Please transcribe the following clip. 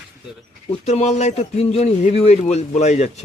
দেবে। উত্তর মালদায় তো তিনজনই হেভিওয়েট বলাই যাচ্ছে।